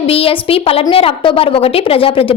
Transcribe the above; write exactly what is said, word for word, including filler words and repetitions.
BSP Palamaner, October ఒకటి, ప్రజాప్రతిభ.